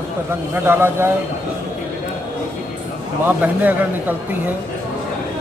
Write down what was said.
पर रंग न डाला जाए। माँ बहनें अगर निकलती हैं।